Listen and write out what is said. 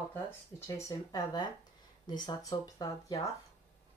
I qesim edhe disa copëza djath.